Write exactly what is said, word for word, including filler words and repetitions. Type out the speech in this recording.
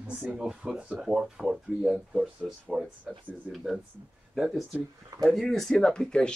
Single foot support for three-hand cursors for its in dentistry. And here you see an application.